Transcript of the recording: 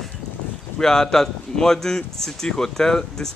We are at a Modern City Hotel this